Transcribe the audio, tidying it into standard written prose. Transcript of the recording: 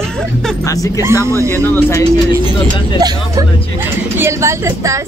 Así que estamos yéndonos a ese destino tan deseado por las chicas. Y el balde está.